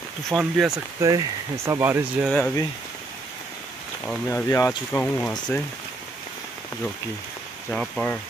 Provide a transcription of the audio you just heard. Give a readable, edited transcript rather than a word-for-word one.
तूफान भी आ सकता है, ऐसा बारिश दे रहा है अभी। और मैं अभी आ चुका हूँ वहाँ से, जो कि जहाँ पर।